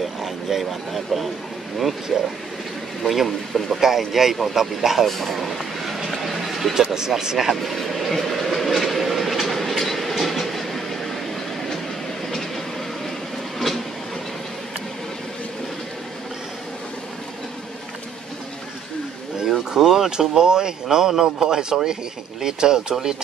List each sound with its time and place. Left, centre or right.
0.2 s a man's voice: centre
6.0 s a sound: centre
6.7 s speech: centre
7.6 s train: centre
12.3 s train: centre
19.7 s speech: centre